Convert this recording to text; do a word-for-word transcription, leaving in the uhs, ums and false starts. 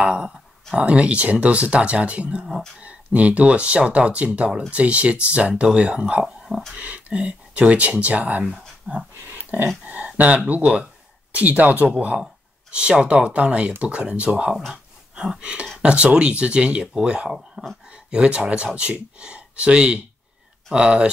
啊，因为以前都是大家庭啊，你如果孝道尽到了，这些自然都会很好啊，哎，就会全家安嘛啊，哎，那如果悌道做不好，孝道当然也不可能做好了啊，那妯娌之间也不会好啊，也会吵来吵去，所以呃。